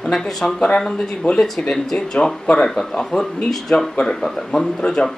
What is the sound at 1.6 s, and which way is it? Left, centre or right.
Speech, left.